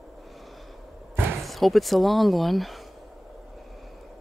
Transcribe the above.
Let's hope it's a long one.